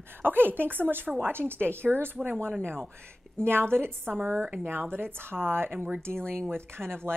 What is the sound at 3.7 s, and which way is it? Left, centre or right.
Speech, right.